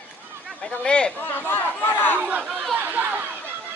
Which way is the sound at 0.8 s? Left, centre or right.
Centre.